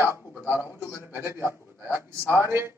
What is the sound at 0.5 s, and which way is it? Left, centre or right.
A man's voice, right.